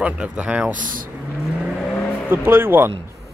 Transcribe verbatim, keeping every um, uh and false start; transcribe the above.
Front of the house, the blue one.